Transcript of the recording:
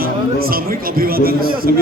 सामूहिक अभिवादन.